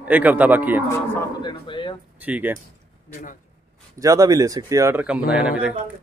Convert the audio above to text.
एक हफ्ता बाकी है। 7 दिन पे। ठीक है, ज़्यादा भी ले सकती है, ऑर्डर कम बनाया ना अभी तक।